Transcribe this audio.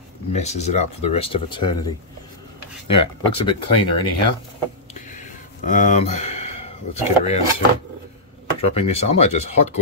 Messes it up for the rest of eternity. Anyway, looks a bit cleaner anyhow. Let's get around to dropping this. I might just hot glue.